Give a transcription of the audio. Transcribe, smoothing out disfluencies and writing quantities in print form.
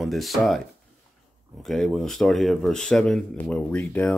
On this side. Okay, we're going to start here at verse 7, and we'll read down.